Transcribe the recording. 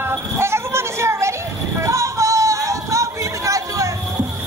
Hey, everyone is here already? Come on, come greet the graduate.